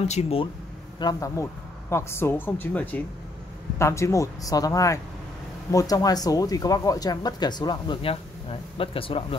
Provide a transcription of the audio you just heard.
594 581 hoặc số 0979 891 682. Một trong hai số thì các bác gọi cho em bất kể số nào cũng được nhá. Đấy, bất kể số nào cũng được.